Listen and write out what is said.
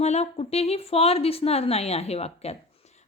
तुम्हाला कुठेही फॉर दिसणार नाही आहे वाक्यात.